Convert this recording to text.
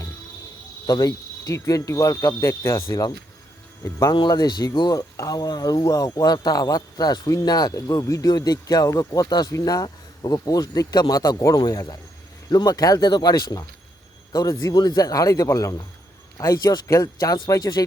তবে এই T20 world cup দেখতে আসছিলাম, এই বাংলাদেশি গো আওয়া উয়া কথাবার্তা শুইনা, গো ভিডিও দেখা, ওকে কথা শুইনা, ওকে পোস্ট দেখা মাথা গরম হয়ে যায়। লম্বা খেলতে তো পারিস না, কাউরে জীবনে হারাইতে পারলাম না, আইসস খেল চান্স পাইছস। সেই।